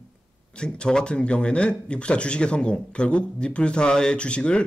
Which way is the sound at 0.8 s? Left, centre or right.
Left.